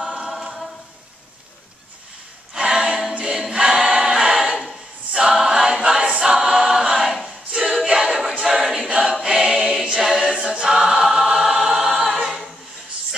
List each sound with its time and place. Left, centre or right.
0.2 s a capella: centre
2.5 s a capella: centre
4.0 s choir: centre
5.1 s a capella: centre
6.1 s choir: centre
8.3 s a capella: centre
8.5 s a capella: centre
9.2 s choir: right